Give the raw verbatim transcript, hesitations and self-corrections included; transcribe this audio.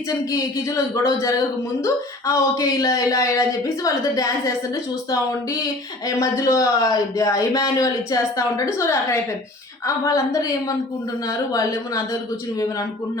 కిచెన్కి కిచెన్లో గొడవ జరగక ముందు ఓకే ఇలా ఇలా ఇలా అని చెప్పేసి వాళ్ళిద్దరు డ్యాన్స్ చేస్తుంటే చూస్తూ ఉండి మధ్యలో ఇమాన్యువల్ ఇచ్చేస్తూ ఉంటాడు. సో అక్కడ అయిపోయింది. వాళ్ళందరూ ఏమనుకుంటున్నారు, వాళ్ళేమో నా దగ్గరకు వచ్చి నువ్వేమైనా అనుకుంటున్నావు.